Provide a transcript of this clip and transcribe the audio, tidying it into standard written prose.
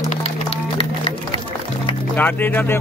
चाटी इधर देखो।